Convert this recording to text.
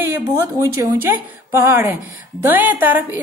ये बहुत ऊंचे ऊंचे पहाड़ हैं। दाएं तरफ।